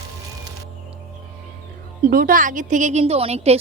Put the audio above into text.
ডোটা আগের থেকে কিন্তু অনেকটাই।